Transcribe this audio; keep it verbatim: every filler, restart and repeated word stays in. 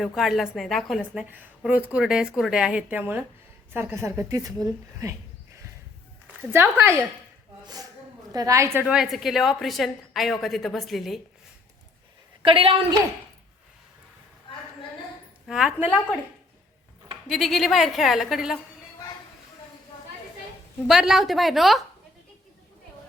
काढलाच नाही, दाखवलाच नाही. रोज कुरड्याच कुरड्या आहेत, त्यामुळं सारखं सारखं तीच म्हणून नाही. जाऊ काय? तर आईचं डोळ्याचं केलं ऑपरेशन. आई हो का तिथं बसलेली. कडी लावून घे. आत न लाव कडी. दीदी गेली बाहेर खेळायला. कडी लाव. बर, लावते बाहेर. हो.